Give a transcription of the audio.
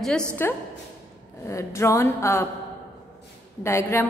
Just drawn a diagram.